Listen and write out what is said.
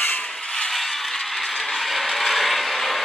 (no speech)